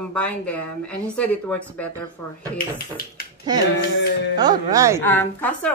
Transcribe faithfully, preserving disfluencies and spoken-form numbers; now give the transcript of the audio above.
Combine them, and he said it works better for his Hands. All right. Um, castor.